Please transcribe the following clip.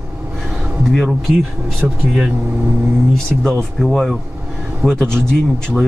Две руки, все-таки я не всегда успеваю в этот же день человек.